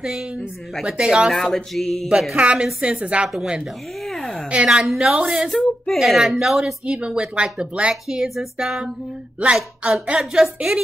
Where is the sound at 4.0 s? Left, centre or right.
Centre.